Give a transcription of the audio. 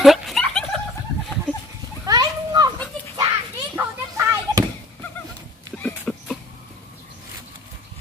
เฮ้ยมึงออกไปจากฉากนี้เขาจะถ่าย